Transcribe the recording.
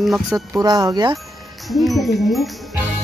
मकसद पूरा हो गया। नहीं चलेगा ये।